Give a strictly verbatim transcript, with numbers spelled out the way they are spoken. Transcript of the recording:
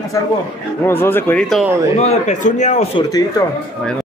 Algo. Unos dos de cuerito. De... Uno de pezuña o surtidito. Bueno.